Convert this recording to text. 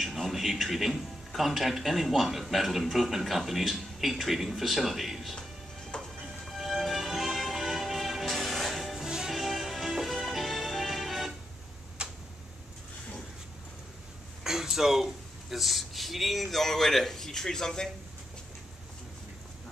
On heat treating, contact any one of Metal Improvement Company's heat treating facilities. So, is heating the only way to heat treat something?